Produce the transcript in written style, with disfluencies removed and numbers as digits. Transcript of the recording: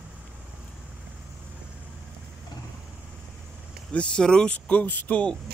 This rose goes to